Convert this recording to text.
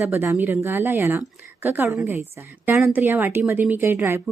बदामी रंग आला याला का काढून घ्यायचा आहे. त्यानंतर या वाटीमध्ये मी काही ड्रायफ्रूट.